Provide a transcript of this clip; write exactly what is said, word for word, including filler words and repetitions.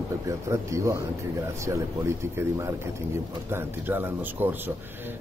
Più attrattivo anche grazie alle politiche di marketing importanti. Già l'anno scorso